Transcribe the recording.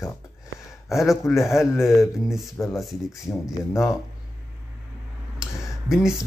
على كل حال بالنسبة la sélection ديالنا، بالنسبة.